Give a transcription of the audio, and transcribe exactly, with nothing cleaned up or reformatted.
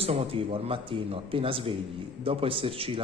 Questo motivo al mattino, appena svegli, dopo esserci